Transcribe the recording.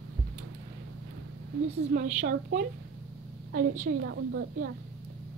This is my sharp one. I didn't show you that one, but yeah.